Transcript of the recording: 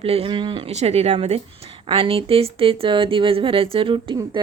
आपल्या शरीरामध्ये. आणि तेच तेच दिवसभराचं रुटीन. तर.